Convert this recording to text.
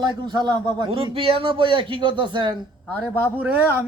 ওয়ালাইকুম সালাম বাবা। মুরব্বি এন বইয়া কি করতেছেন? আরে বাবু রে, আমি।